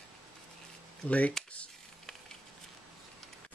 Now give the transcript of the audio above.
Lakes.